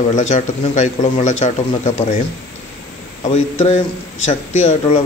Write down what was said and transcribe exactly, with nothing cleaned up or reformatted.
വെള്ളച്ചാട്ടത്തിനും കൈക്കുളം വെള്ളച്ചാട്ടം എന്നൊക്കെ പറയും. അപ്പോൾ ഇത്രയും ശക്തിയായിട്ടുള്ള.